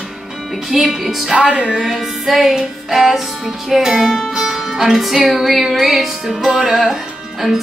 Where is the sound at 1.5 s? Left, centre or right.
Right.